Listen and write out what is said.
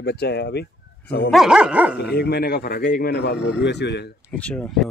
बच्चा है अभी 1.25 महीने, तो एक महीने का फर्क है, एक महीने बाद वो भी वैसी हो जाएगा। अच्छा।